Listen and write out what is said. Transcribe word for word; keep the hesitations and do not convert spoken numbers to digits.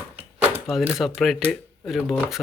അപ്പോൾ അതിന് സെപ്പറേറ്റ് ഒരു ബോക്സ്.